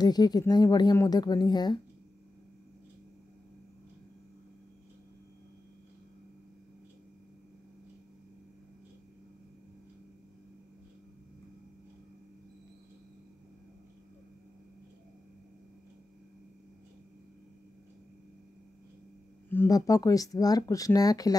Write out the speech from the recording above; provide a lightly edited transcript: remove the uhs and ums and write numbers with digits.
देखिए कितना ही बढ़िया मोदक बनी है। बापा को इस बार कुछ नया खिला।